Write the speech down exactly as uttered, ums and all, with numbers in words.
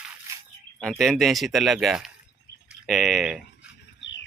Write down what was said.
Ang tendency talaga, eh,